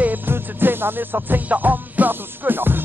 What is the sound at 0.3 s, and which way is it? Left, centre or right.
Music, right.